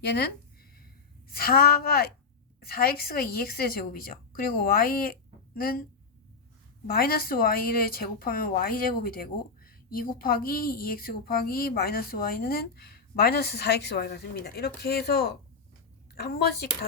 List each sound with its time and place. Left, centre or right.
0.0 s speech: left
6.8 s speech: left